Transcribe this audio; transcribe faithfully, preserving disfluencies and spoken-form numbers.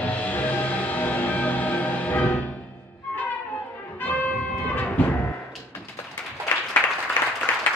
(no speech)